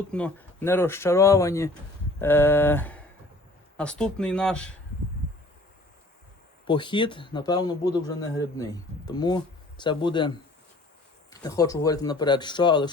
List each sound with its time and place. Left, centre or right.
0.1 s a man's voice: centre
6.7 s a man's voice: centre